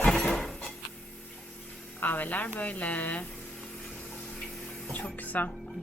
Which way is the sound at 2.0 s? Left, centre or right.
Left.